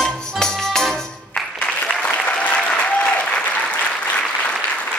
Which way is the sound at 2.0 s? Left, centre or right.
Left.